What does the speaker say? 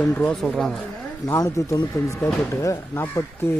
2 ரூபா சொல்கிறாங்க. 495 square feet, 40.